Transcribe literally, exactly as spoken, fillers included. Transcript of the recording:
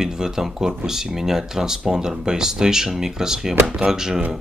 В этом корпусе менять транспондер Base Station микросхему. Также.